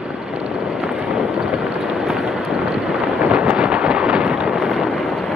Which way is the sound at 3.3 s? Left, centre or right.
Right.